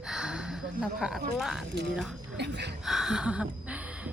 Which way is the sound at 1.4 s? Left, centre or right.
Centre.